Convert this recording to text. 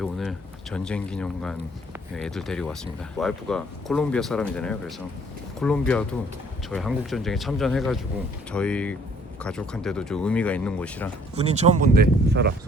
오늘 전쟁기념관 애들 데리고 왔습니다. 와이프가 콜롬비아 사람이잖아요. 그래서 콜롬비아도 저희 한국 전쟁에 참전해가지고 저희 가족한테도 좀 의미가 있는 곳이라. 군인 처음 본대 사라.